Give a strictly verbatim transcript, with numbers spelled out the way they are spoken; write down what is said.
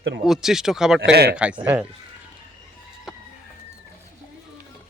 উচ্ছিষ্ট খাবারটাই খাইছে। হ্যাঁ, হ্যাঁ।